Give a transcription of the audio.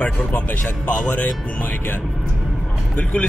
Petrol pump है, शायद power है, पूमा है क्या है। बिल्कुल।